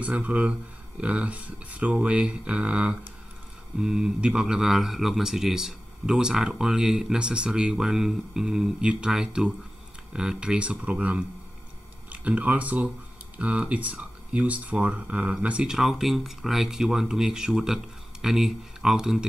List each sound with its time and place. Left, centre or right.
0.0 s speech: centre